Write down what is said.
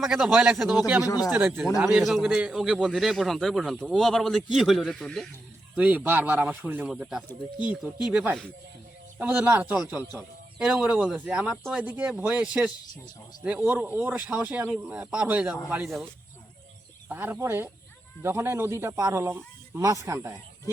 আমাকে তো ভয় লাগছে, তো ওকে আমি বুঝতে পারছি না। আমি এরকম করে ওকে বলছি, রে প্রশান্ত, রে প্রশান্ত। ও আবার বলছে কি হইলো রে তোর রে? তুই বারবার আমার শরীরের মধ্যে টাচ করতে, কি তোর কি ব্যাপার কি? আমি বলছি না চল চল চল, এরকম করে বলতেছি। আমার তো এদিকে ভয়ে শেষ, যে ওর সাহসে আমি পার হয়ে যাবো, বাড়ি যাবো। তারপরে যখন এই নদীটা পার হলাম মাঝখানটায়।